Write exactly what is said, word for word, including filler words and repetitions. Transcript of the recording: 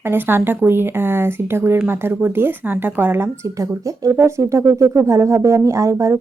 মানে স্নানটা করি, শিব ঠাকুরের মাথার উপর দিয়ে স্নানটা করালাম শিব ঠাকুরকে। এরপর শিব ঠাকুরকে খুব ভালোভাবে আমি আরেকবারও।